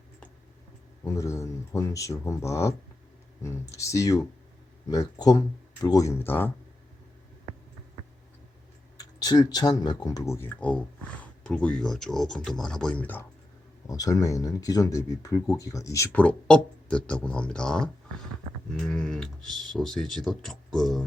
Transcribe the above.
오늘은 혼술 혼밥 CU 매콤 불고기입니다. 7찬 매콤 불고기. 어우, 불고기가 조금 더 많아 보입니다. 설명에는 기존 대비 불고기가 20% up 됐다고 나옵니다. 소시지도 조금.